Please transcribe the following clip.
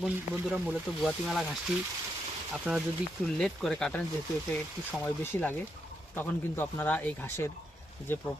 বন্ধুরা, মূলত গুয়াতেমালা ঘাসটি আপনারা যদি একটু লেট করে কাটেন, যেহেতু এটা একটু সময় বেশি লাগে, তখন কিন্তু আপনারা এই ঘাসের যে